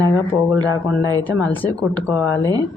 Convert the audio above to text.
పోగులు రాకుండా అయితే మలిసి కుట్టుకోవాలి.